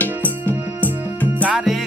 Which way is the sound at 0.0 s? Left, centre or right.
Left.